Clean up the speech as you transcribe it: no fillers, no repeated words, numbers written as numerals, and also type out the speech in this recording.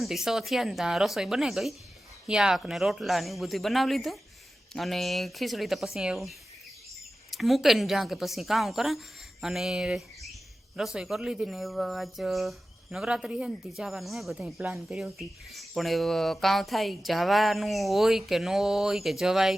100 થયા ને ત્યાં રસોઈ બને ગઈ. શાક ને રોટલા ને એવું બધું બનાવી લીધું અને ખીચડી તો પછી એવું મૂકે ને જ્યાં કે પછી કામ કરા અને રસોઈ કરી લીધી. ને આજ નવરાત્રિ છે ને તે જવાનું હે, બધા પ્લાન કર્યો હતી, પણ એ કાં થાય, જવાનું હોય કે ન હોય કે જવાય.